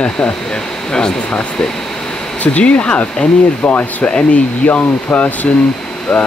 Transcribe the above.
Yeah, fantastic. So do you have any advice for any young person,